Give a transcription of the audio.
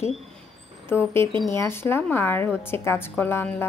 তো পেঁপে নিয়ে আসলাম, আর হচ্ছে কাঁচকলা আনলাম।